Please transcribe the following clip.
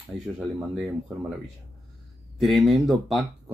Ahí yo ya le mandé Mujer Maravilla. Tremendo pack.